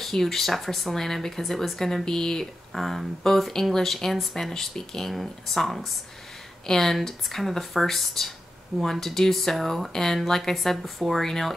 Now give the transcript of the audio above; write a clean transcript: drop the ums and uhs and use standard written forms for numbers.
Huge step for Selena because it was going to be both English and Spanish speaking songs, and it's kind of the first one to do so. And like I said before, you know,